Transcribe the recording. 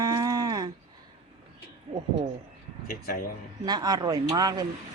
โอ้โห เค้กใส่ยัง น่าอร่อยมากเลย